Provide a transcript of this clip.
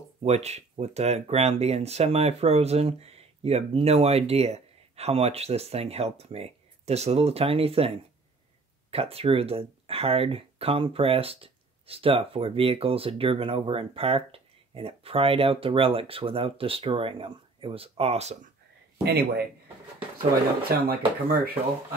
Which, with the ground being semi-frozen, you have no idea how much this thing helped me. This little tiny thing cut through the hard, compressed stuff where vehicles had driven over and parked, and it pried out the relics without destroying them. It was awesome. Anyway, so I don't sound like a commercial,